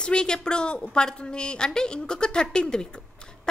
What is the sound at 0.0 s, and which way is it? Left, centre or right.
A woman's voice, left.